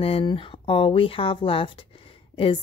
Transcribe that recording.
Then all we have left is